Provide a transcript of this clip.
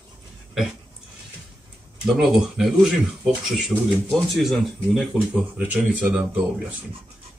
Da mnogo ne dužim, pokušat ću da budem koncizan i u nekoliko rečenica da vam to objasnim.